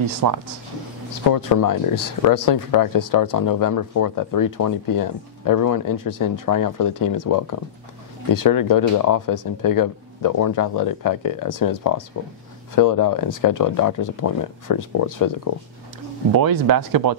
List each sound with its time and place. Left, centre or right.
0.0 s speech: right
1.3 s speech: left
16.3 s speech: right